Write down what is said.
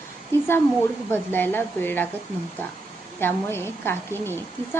तिचा मूड बदलायला वेळ लागत नव्हता. त्यामुळे काकीने तिचा.